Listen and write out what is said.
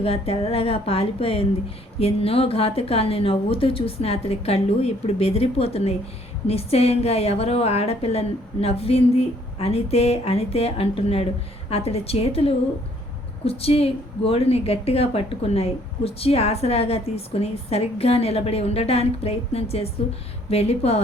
తెల్లగా పాలిపోయింది. ఎన్నో ఘాతుకాల్ని నవ్వుతూ చూసిన అతడి కళ్ళు ఇప్పుడు బెదిరిపోతున్నాయి. నిశ్చయంగా ఎవరో ఆడపిల్ల నవ్వింది అనితే అనితే అంటున్నాడు. అతడి చేతులు కుర్చీ గోడుని గట్టిగా పట్టుకున్నాయి. కుర్చీ ఆసరాగా తీసుకుని సరిగ్గా నిలబడి ఉండటానికి ప్రయత్నం చేస్తూ వెళ్ళిపోవాలి.